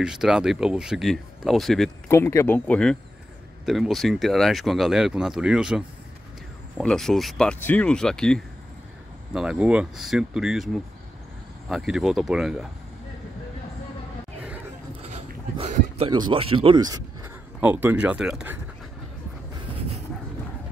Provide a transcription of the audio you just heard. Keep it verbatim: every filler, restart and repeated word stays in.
Registrado aí para você que, para você ver como que é bom correr. Também você interage com a galera, com a natureza. Olha só os patinhos aqui na Lagoa, Centro Turismo, aqui de Votuporanga. Tá aí os bastidores, olha o Tony de atleta.